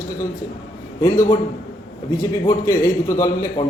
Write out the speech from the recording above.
চলছে। Hindu vote, BJP ভোটকে এই দুটো দল মিলে।